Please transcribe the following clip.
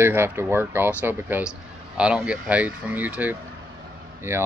Do have to work also because I don't get paid from YouTube.